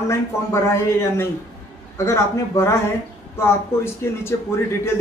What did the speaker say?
Online form भरा है या नहीं। अगर आपने भरा है तो आपको इसके नीचे पूरी डिटेल।